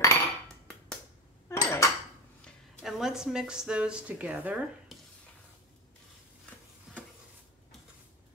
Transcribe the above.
All right, and let's mix those together.